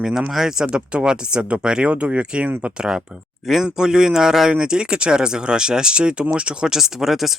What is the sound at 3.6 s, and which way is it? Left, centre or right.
Speech, centre.